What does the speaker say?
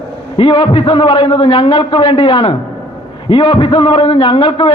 ഈ ഓഫീസ് എന്ന് പറയുന്നത് ഞങ്ങൾക്ക് വേണ്ടിയാണ്. ഈ ഓഫീസ് എന്ന് പറയുന്നത് ഞങ്ങൾക്ക്.